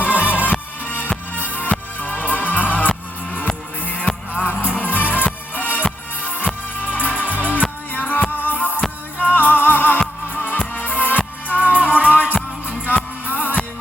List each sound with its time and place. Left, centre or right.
0.0 s music: left
11.9 s music: right
13.2 s music: left